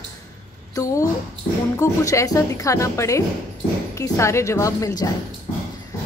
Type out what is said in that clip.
तो उनको कुछ ऐसा दिखाना पड़े कि सारे जवाब मिल जाए।